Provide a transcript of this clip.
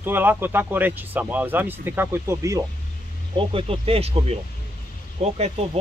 To je lako tako reći samo, ali zamislite kako je to bilo. Koliko je to teško bilo. Kolika je to